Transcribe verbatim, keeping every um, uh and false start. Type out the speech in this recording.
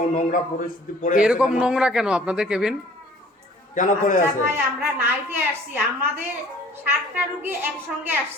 নোংরা পরিস্থিতি পড়ে আছে কেন? এরকম নোংরা কেন আপনাদের কেবিন? কেন পড়ে আছে? আচ্ছা ভাই, আমরা নাইটে আসছি, আমাদের ষাটটা রুগী একসঙ্গে আসছে।